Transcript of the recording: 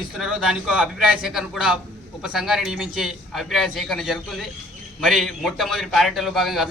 ఇస్తున్నారో దానికి అభిప్రాయ సేకరణ కూడా ఉపసంఘాన్ని నియమించి అభిప్రాయ సేకరణ జరుగుతుంది. మరి మొట్టమొదటి పర్యటనలో భాగంగా.